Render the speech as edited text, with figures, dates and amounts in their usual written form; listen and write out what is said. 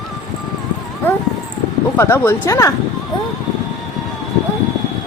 ও কথা বলছে না।